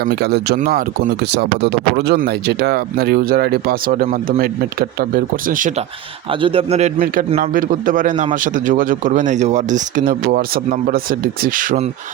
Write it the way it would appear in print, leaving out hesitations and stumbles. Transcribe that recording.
আগামীকালের জন্য আর কোনো কিছু আপাতত প্রয়োজন নাই। যেটা আপনার ইউজার আইডি পাসওয়ার্ডের মাধ্যমে অ্যাডমিট কার্ডটা বের করছেন সেটা। আর যদি আপনার অ্যাডমিট কার্ড না বের করতে পারেন, আমার সাথে যোগাযোগ করবেন। এই যে স্ক্রিনে হোয়াটসঅ্যাপ নাম্বার আছে, ডিসক্রিপশন।